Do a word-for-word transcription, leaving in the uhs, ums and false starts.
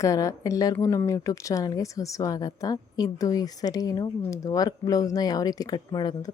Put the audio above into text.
ನಮಸ್ಕಾರ ಎಲ್ಲರಿಗೂ ನಮ್ಮ ಯೂಟ್ಯೂಬ್ ಚಾನಲ್ಗೆ ಸುಸ್ವಾಗತ. ಇದು ಈ ಸರಿ ಏನು ಒಂದು ವರ್ಕ್ ಬ್ಲೌಸ್ನ ಯಾವ ರೀತಿ ಕಟ್ ಮಾಡೋದು ಅಂತ.